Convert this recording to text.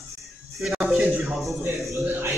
因为他骗局好多种。